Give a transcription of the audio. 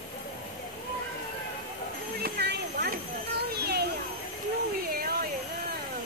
우리 나이 완 스노위예요. 스노위예요, 얘는.